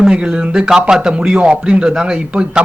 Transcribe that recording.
உரிமைகளிலிருந்து காப்பாற்ற முடியும் அப்படின்றதாங்க இப்போ.